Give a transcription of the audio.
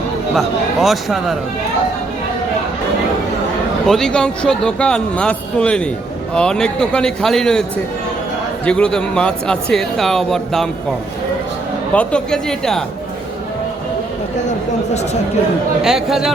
বাহ, অসাধারণ। অধিকাংশ দোকান মাছ তোলেনি, অনেক দোকানই খালি রয়েছে। যেগুলোতে মাছ আছে তা আবার দাম কম। কত কেজি এটা? 1050 টাকা কেজি। 1000।